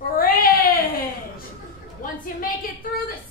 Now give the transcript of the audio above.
Bridge! Once you make it through the